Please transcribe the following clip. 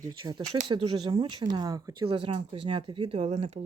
Дівчата, щось я дуже замучена. Хотіла зранку зняти відео, але не